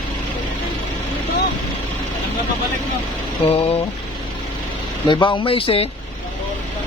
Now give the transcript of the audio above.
Alam na pabalik no. Oo. May baong mais eh.